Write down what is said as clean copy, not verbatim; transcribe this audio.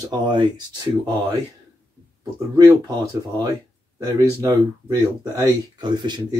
I is 2i, but the real part of I, there is no real, the a coefficient